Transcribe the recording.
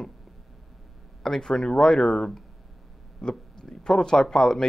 I think for a new writer, the prototype pilot may